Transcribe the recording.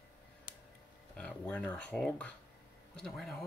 Werner Hogg. Wasn't it Werner Hogg?